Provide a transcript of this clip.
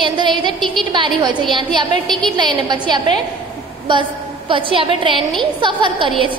અંદર એવી રીતે ટિકિટ બારી હોય છે, ત્યાંથી આપણે ટિકિટ લઈને પછી આપણે ટ્રેનની સફર કરીએ છીએ.